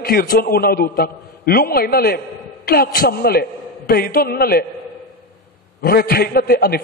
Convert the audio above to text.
Thlir chuan unau duh tak, lungngaihna leh tlakchhamna leh beidawnna leh retheihna te a ni.